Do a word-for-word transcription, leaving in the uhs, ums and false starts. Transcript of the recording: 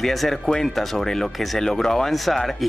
De hacer cuenta sobre lo que se logró avanzar y